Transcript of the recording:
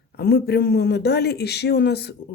А ми прямуємо далі, і ще у нас.